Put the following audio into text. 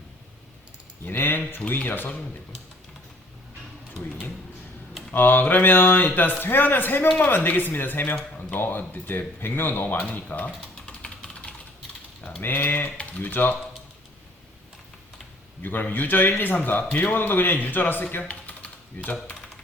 얘는 join이라 써주면 되고요. join. 그러면 일단 회원은 3명만 만들겠습니다. 3명. 너 이제 100명은 너무 많으니까. 그다음에 user. 그럼 user 1, 2, 3, 4. 비밀번호도 그냥 user라 쓸게요. user.